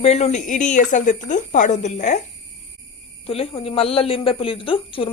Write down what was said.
ಬೆಳ್ಳುಳ್ಳಿ ಇಡೀ ಎಸಲ್ ದೆತ್ತದು ಪಾಡೊಂದುಲ್ಲೆ. ತುಲಿ ಒಂಜಿ ಮಲ್ಲ ಲಿಂಬೆ ಪುಲಿಡ್ದು ಚೂರು.